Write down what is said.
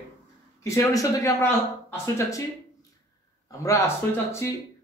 কিসের অনিষ্ট থেকে আমরা আশ্রয় চাচ্ছি? আমরা আশ্রয় চাচ্ছি।